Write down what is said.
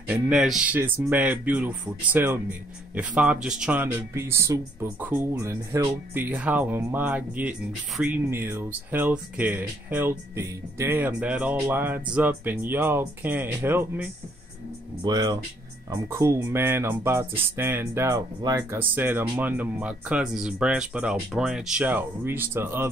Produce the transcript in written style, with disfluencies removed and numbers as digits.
And that shit's mad beautiful. Tell me, if I'm just trying to be super cool and healthy, how am I getting free meals, healthcare, healthy? Damn, that all lines up and y'all can't help me? Well, I'm cool, man. I'm about to stand out. Like I said, I'm under my cousin's branch, but I'll branch out, reach to other.